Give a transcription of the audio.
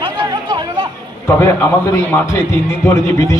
তবে আমাদের এই মাঠে 3 দিন ধরে যে বিদেশি।